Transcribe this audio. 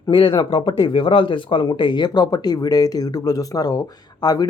మీరు ఏదైనా ప్రాపర్టీ వివరాలు తెలుసుకోవాలనుకుంటే ఏ ప్రాపర్టీ వీడియో అయితే యూట్యూబ్లో చూస్తున్నారో ఆ వీడియో.